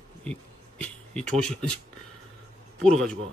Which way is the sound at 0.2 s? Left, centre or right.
Centre.